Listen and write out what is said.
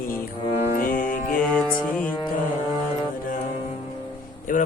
হয়ে গেছি তারা। এবার।